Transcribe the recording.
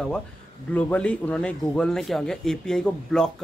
हुआ, ग्लोबली उन्होंने गूगल ने क्या हो गया, API को ब्लॉक।